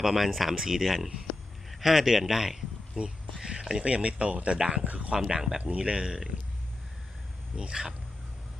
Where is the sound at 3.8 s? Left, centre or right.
Right.